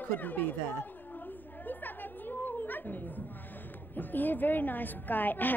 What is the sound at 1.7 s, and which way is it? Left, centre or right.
Chatter, left.